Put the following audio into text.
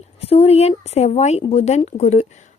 சூரியன், செவ்வாய், புதன், குரு.